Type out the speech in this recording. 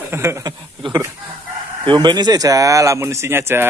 Kurang. Diombeni sih, Jal, amunisinya, Jal.